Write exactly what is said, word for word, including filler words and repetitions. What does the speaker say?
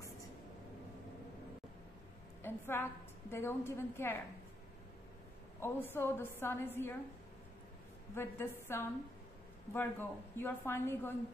In fact, they don't even care. Also, the sun is here. With the sun, Virgo, you are finally going.